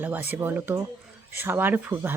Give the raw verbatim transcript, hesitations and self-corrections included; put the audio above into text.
ভালোবাসে বলো তো? সবার খুব ভালো।